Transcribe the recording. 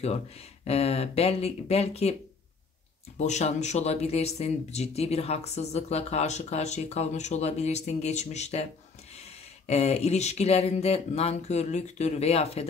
Belki boşanmış olabilirsin, ciddi bir haksızlıkla karşı karşıya kalmış olabilirsin geçmişte. İlişkilerinde nankörlüktür veya.